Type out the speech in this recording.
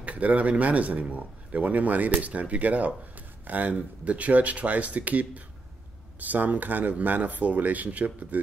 They don't have any manners anymore. They want your money, they stamp you, get out. And the church tries to keep some kind of mannerful relationship with the